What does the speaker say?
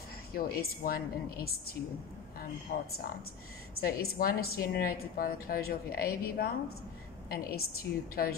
Your S1 and S2 heart sounds. So S1 is generated by the closure of your AV valves, and S2 closure.